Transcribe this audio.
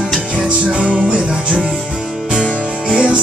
To catch up with our dreams. It's